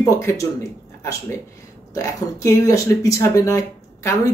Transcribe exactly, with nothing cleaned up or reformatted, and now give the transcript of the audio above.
পক্ষের জন্যই আসলে। তো এখন কেউই আসলে পিছাবে না, কারোরই।